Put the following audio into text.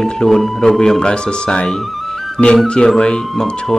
ខ្លួនរវាមដោយសរសៃ នាងជាអ្វីមកឈរ។